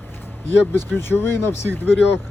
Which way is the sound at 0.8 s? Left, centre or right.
Left.